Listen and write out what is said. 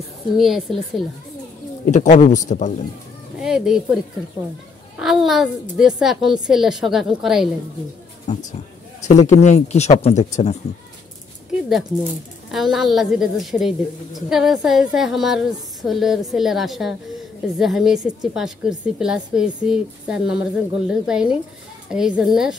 মেয়ে ছিল ছেলে। এটা কবে বুঝতে পারলেন? এই দেখি পরীক্ষার পর। আল্লাহ দেশে এখন ছেলে শখ এখন করাই লাগবে। আচ্ছা, ছেলেকে নিয়ে কি স্বপ্ন দেখছেন এখন? কি দেখবো এখন, আল্লাহ যেটা সেটাই দেখছি। চাই আমার ছেলের আশা যে আমি এসএসসি পাশ করছি, প্লাস পেয়েছি, 4 নম্বর জন গোল্ডেন পাইনি, এই জন্য।